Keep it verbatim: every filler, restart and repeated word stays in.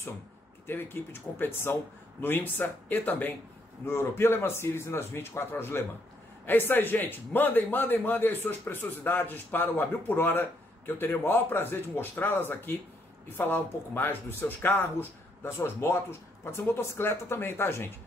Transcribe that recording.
Que teve equipe de competição no IMSA e também no European Le Mans Series e nas vinte e quatro horas de Le Mans. É isso aí, gente. Mandem, mandem, mandem as suas preciosidades para o A Mil por Hora, que eu terei o maior prazer de mostrá-las aqui e falar um pouco mais dos seus carros, das suas motos. Pode ser motocicleta também, tá, gente?